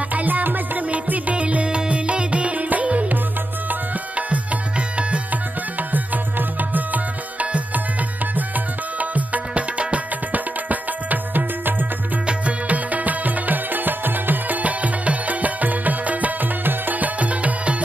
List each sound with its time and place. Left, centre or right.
0.1 s music: right
1.3 s music: right
4.3 s music: right
5.3 s music: right
9.1 s music: right
10.3 s music: right
12.3 s music: right